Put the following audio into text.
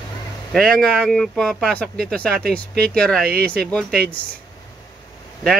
Kaya nga ang pumapasok dito sa ating speaker ay AC voltage. Dahil